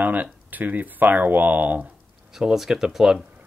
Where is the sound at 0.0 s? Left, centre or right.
Right.